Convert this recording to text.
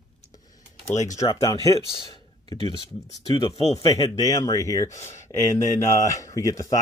Legs drop down hips. Could do this, do the full Van Damme right here. And then we get the thigh.